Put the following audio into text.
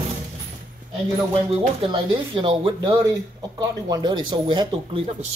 And you know, when we working like this, you know, with dirty, of course this one dirty, so we have to clean up the.